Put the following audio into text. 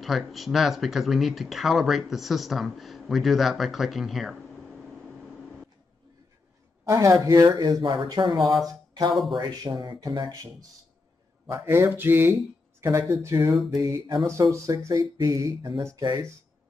Touch Nest because we need to calibrate the system. We do that by clicking here. I have here is my return loss calibration connections. My AFG is connected to the MSO68B in this case.